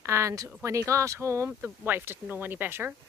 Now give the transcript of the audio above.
And when he got home, the wife didn't know any better.